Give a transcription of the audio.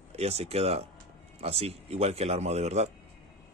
Ella se queda así, igual que el arma de verdad.